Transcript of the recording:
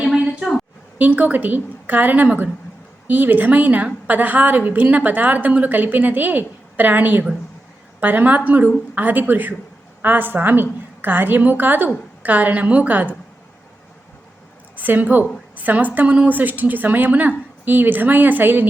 కార్యమైనచో ఇంకొకటి కారణమగును. ఈ విధమైన 16 విభిన్న పదార్థములు కలిపినదే ప్రాణియగును. పరమాత్ముడు ఆదిపురుషు. ఆ స్వామి కార్యము కాదు, కారణము కాదు. శంభో, సమస్తమును సృష్టించు సమయమున ఈ విధమైన శైలిని.